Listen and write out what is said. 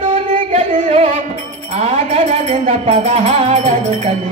ಗೆಳೆಯೋ ಆದರದಿಂದ ಪದ ಹಾಡಲು ಕಲಿ.